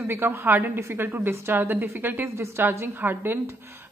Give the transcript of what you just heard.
Become hard and difficult to discharge. The difficulty is discharging hardened.